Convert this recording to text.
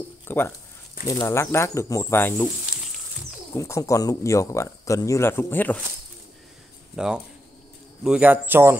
các bạn, nên là lác đác được một vài nụ, cũng không còn nụ nhiều các bạn, gần như là rụng hết rồi. Đó, đuôi gà tròn.